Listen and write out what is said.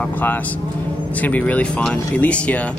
Class. It's gonna be really fun. Elyssia